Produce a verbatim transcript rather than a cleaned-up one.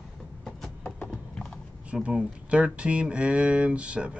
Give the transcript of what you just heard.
So boom, thirteen and seven.